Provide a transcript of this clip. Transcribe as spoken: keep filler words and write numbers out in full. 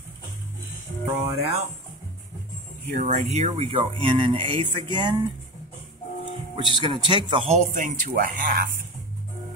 Draw it out. Here, right here, we go in an eighth again, which is gonna take the whole thing to a half.